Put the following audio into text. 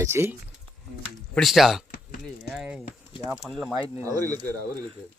பிடிச்சிட்டா? இல்லையே, ஏன் பண்ணல மாயிட்டு. அவர் இழுக்காரு, அவர் இழுக்காரு.